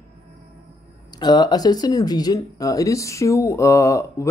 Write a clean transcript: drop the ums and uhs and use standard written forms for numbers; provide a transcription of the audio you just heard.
Assertion and reason. It is true.